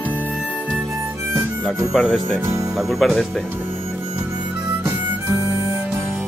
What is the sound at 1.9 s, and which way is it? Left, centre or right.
Speech, centre.